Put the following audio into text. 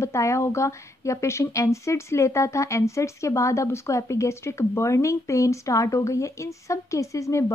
बताया होगा, या पेशेंट एनसेड्स लेता था, एनसेड्स के बाद अब उसको epigastric burning pain start हो गई है। इन सब केसेस में।